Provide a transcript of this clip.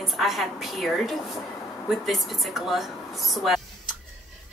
I have paired with this particular sweater.